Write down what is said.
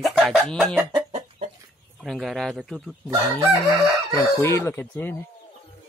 Escadinha. Frangarada tudo dormindo, tranquila, quer dizer, né?